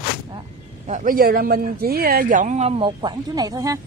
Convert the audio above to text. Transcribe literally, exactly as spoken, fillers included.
Đó. Rồi, bây giờ là mình chỉ dọn một khoảng chỗ này thôi ha.